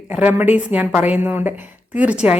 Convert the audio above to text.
Remedies ഞാൻ പറയുന്നതുകൊണ്ട് തീർച്ചയായും.